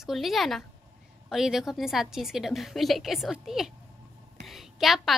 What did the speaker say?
School नहीं जाना? और ये देखो अपने साथ चीज़ के डब्बे में लेके सोती है। क्या।